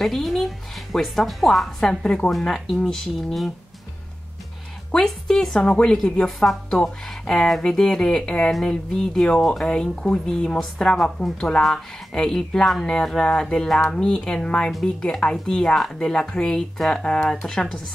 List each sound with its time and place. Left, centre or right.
0.0 s speech: centre
1.8 s a woman's voice: centre
4.9 s a woman's voice: centre
5.6 s a woman's voice: left
16.5 s a woman's voice: centre